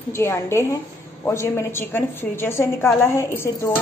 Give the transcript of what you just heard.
ये अंडे हैं और ये मैंने चिकन फ्रीजर से निकाला है। इसे 2